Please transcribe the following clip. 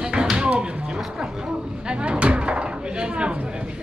Nie ma sprawy.